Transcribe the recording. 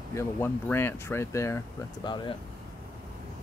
You have a one branch right there. That's about it.